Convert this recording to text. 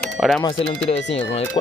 Ahora vamos a hacerle un tiro de 5 con el